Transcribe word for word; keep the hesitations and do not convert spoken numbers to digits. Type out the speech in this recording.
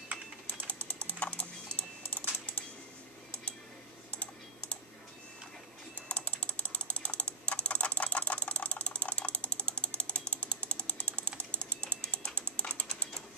(no speech)